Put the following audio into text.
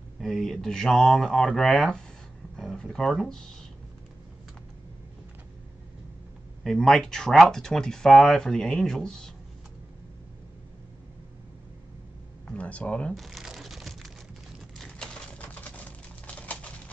A DeJong autograph for the Cardinals. A Mike Trout to 25 for the Angels. Nice auto.